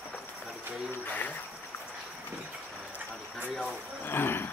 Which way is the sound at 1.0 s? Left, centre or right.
Left.